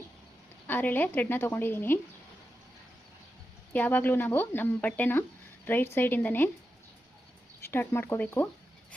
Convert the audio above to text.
ಆರೆಳೆ ಥ್ರೆಡ್ನ ತೊಗೊಂಡಿದ್ದೀನಿ. ಯಾವಾಗಲೂ ನಾವು ನಮ್ಮ ಬಟ್ಟೆನ ರೈಟ್ ಸೈಡಿಂದನೇ ಸ್ಟಾರ್ಟ್ ಮಾಡ್ಕೋಬೇಕು.